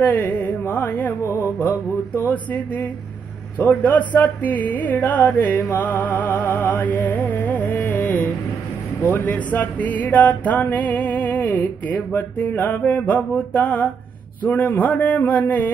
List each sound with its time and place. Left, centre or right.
0.0 s music: left
1.2 s music: left
2.3 s music: left